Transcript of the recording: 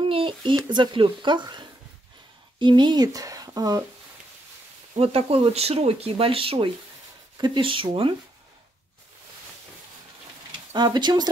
И заклепках. Имеет вот такой вот широкий большой капюшон. Почему